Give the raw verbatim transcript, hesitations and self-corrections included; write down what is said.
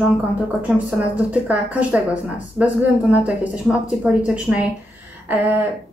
Tylko czymś, co nas dotyka, każdego z nas, bez względu na to, jak jesteśmy opcji politycznej.